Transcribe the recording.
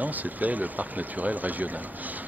C'était le parc naturel régional.